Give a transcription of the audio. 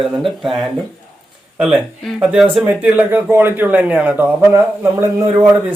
വരുന്നുണ്ട്. പാന്റും അല്ലേ, അത്യാവശ്യം മെറ്റീരിയലൊക്കെ ക്വാളിറ്റി ഉള്ള തന്നെയാണ് കേട്ടോ. അപ്പൊ നമ്മൾ ഇന്ന് ഒരുപാട് പീസ്.